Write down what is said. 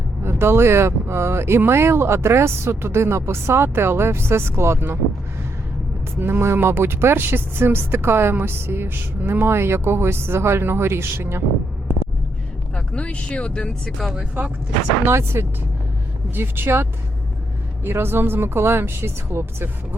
Дали імейл, адресу, туди написати, але все складно. Ми, мабуть, перші з цим стикаємось і ж немає якогось загального рішення. Так, ну і ще один цікавий факт: 17 дівчат і разом з Миколаєм 6 хлопців.